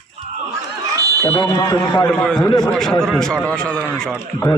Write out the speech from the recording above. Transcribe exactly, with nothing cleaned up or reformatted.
এবং টুম্পার বুলেট অসাধারণ শট, অসাধারণ শট। গোল।